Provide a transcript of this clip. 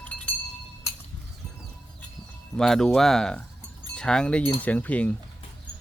มาดูว่า ช้างได้ยินเสียงเพลง